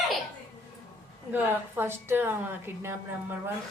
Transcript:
ఇంకా first kidnap number 1.